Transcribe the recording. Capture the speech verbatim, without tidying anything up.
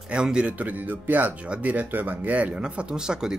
È un direttore di doppiaggio, ha diretto Evangelion, ha fatto un sacco di